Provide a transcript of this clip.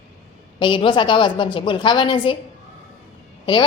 ભાઈ, ઢોસા તો આવાજ બનશે. બોલ, ખાવાના છે? રેવા.